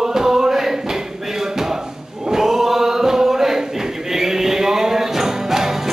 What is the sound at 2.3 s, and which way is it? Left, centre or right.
Choir, centre.